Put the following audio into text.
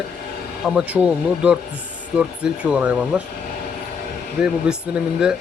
Ama çoğunluğu 400-450 kilo olan hayvanlar. Ve bu besi döneminde